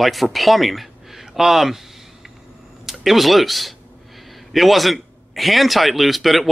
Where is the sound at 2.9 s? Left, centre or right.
Centre.